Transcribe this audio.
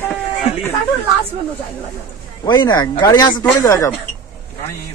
वही ना, गाड़ी यहाँ से थोड़ी जाएगा।